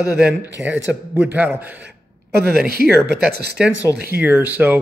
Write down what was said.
Other than, it's a wood panel, other than here, but that's a stenciled here. So